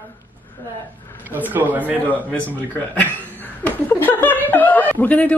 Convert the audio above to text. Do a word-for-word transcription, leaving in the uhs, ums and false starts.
That's cool. I made, a, I made somebody cry. We're gonna do